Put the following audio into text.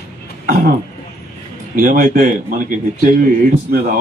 ఏమైతే మనకి HIV AIDS మీద.